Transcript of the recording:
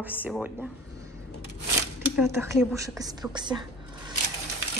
Сегодня. Ребята, хлебушек испекся.